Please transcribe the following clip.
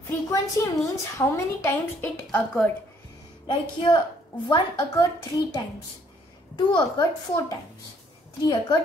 Frequency means how many times it occurred. Like here, 1 occurred 3 times, 2 occurred 4 times, 3 occurred.